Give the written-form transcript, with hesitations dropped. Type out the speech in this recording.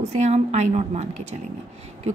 उसे हम आई नॉट मान के चलेंगे, क्योंकि।